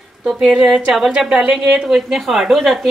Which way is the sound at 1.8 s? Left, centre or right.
Centre.